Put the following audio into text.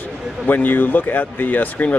When you look at the screen